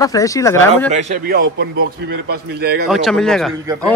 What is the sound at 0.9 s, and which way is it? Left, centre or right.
Speech, right.